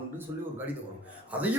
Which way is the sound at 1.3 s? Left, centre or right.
Centre.